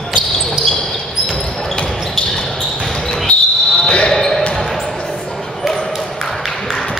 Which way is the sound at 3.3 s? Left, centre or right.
Left.